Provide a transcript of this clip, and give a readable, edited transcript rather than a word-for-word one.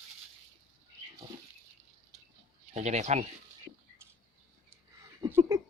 ให้จะได้พัน